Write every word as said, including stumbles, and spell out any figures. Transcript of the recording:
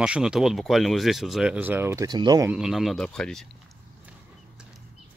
Машина-то вот буквально вот здесь вот за, за вот этим домом, но нам надо обходить.